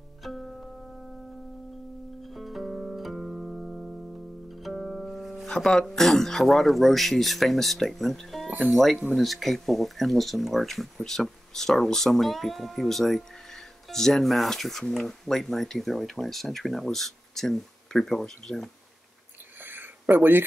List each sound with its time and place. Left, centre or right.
0.2 s music: centre
2.2 s music: centre
5.5 s speech: centre
19.6 s a sound: right